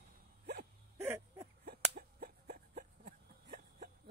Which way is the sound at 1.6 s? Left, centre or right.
Right.